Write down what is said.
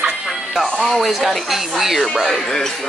I always gotta eat weird, bro.